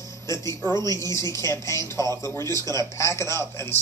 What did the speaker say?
That the early easy campaign talk that we're just going to pack it up and